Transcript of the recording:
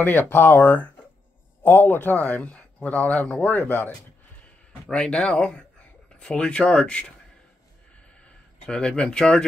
Plenty of power all the time without having to worry about it. Right now, fully charged. So they've been charging.